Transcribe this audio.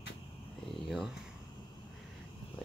There you go.